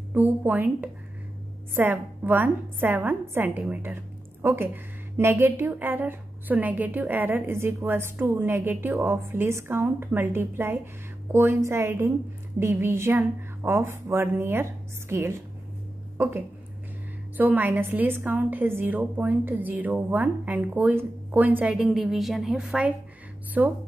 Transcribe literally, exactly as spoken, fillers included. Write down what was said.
Two point one seven centimeter. Okay, negative error. So negative error is equals to negative of least count multiply coinciding division of vernier scale. Okay, so minus least count है zero point zero one and coinciding division है five. So.